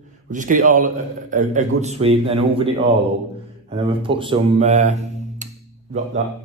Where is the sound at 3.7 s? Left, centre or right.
Centre.